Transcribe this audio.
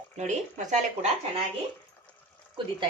ನೋಡಿ, ಮಸಾಲೆ ಕೂಡ ಚೆನ್ನಾಗಿ ಕುದೀತಾ.